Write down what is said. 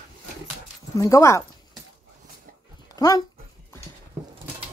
And then go out. Come on.